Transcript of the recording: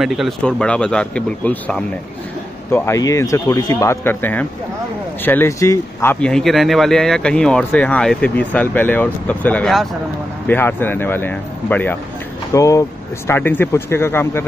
Medical store बड़ा बाज़ार के बिल्कुल सामने। तो आइए इनसे थोड़ी सी बात करते हैं। शैलेश जी, आप यहीं के रहने वाले हैं या कहीं और से यहाँ आए थे 20 साल पहले और तब से लगा? बिहार से रहने वाले हैं। बिहार से रहने वाले हैं, बढ़िया। तो स्टार्टिंग से पुचके का काम कर